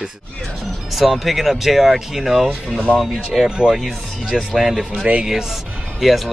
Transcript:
So I'm picking up JR Aquino from the Long Beach Airport. He just landed from Vegas. He has a